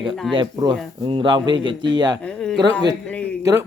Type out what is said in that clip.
និយាយព្រោះ រងភ្លេងក៏ជា ក្រឹកវា ក្រឹក។